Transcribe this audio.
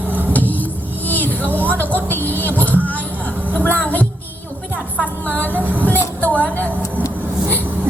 ดีสิรอเดี๋ยวก็ดีผู้ชายอะ รูปร่างก็ยิ่งดีอยู่ไปดัดฟันมานะเล่นตัวเนี่ย